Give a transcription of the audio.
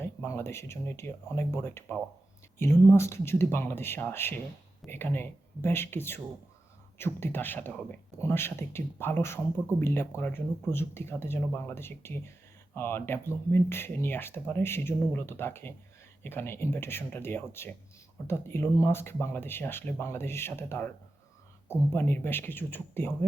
বাংলাদেশের জন্য এটি অনেক বড় একটি পাওয়া। ইলন মাস্ক যদি বাংলাদেশে আসে, এখানে বেশ কিছু চুক্তি তার সাথে হবে। ওনার সাথে একটি ভালো সম্পর্ক বিল্ড আপ করার জন্য প্রযুক্তি খাতে যেন বাংলাদেশ একটি ডেভেলপমেন্ট নিয়ে আসতে পারে, সেজন্য মূলত তাকে এখানে ইনভিটেশনটা দেওয়া হচ্ছে। অর্থাৎ ইলন মাস্ক বাংলাদেশে আসলে বাংলাদেশের সাথে তার কোম্পানির বেশ কিছু চুক্তি হবে।